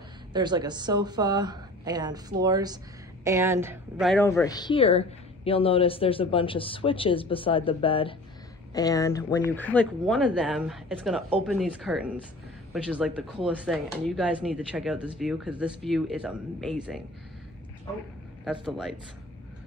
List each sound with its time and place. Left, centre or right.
0.3 s a woman's voice: centre
18.4 s speech: centre